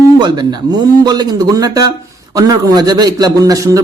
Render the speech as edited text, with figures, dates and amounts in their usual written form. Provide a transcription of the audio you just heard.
বলবেন না, মুম বললে কিন্তু গুন্নাটা অন্যরকম হয়ে যাবে, ইকলাব গুন্না সুন্দর।